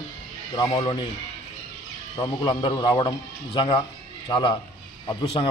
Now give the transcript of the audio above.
గ్రామంలోని ప్రముఖులందరూ రావడం నిజంగా చాలా అదృష్టంగా.